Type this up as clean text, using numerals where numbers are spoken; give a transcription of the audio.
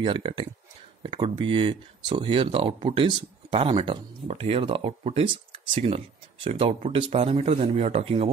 We are getting. It could be a, so here the output is parameter, but here the output is signal. So if the output is parameter, then we are talking about